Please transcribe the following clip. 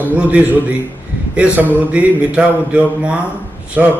સમૃદ્ધિ સુધી, એ સમૃદ્ધિ મીઠા ઉદ્યોગમાં.